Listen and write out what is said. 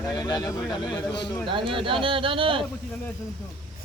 ডানে ডানে ডানে।